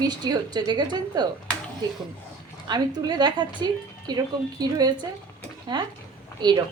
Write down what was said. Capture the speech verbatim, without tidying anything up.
মিষ্টি হচ্ছে, দেখেছেন তো? দেখুন, আমি তুলে দেখাচ্ছি কীরকম ক্ষীর হয়েছে। হ্যাঁ, এইরকম।